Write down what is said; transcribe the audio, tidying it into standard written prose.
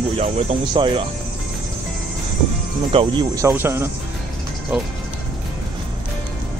會有嘅東西啦。咁啊，舊衣回收箱啦，好。